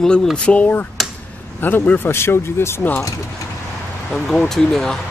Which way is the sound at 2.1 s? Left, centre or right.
Left.